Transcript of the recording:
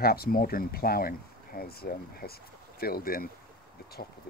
Perhaps modern ploughing has filled in the top of the